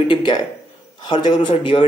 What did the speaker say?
क्या है, हर जगह तो सर dy